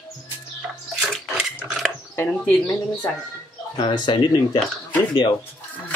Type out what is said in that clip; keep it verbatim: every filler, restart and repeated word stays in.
ใส่น้ำจีนไหมหรือไม่ใส่ ใส่นิดนึงจ้ะนิดเดียว